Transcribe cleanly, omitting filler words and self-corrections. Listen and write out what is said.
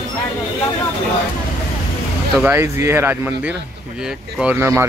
तो गाइज ये है राज मंदिर, ये कॉर्नर मार्केट।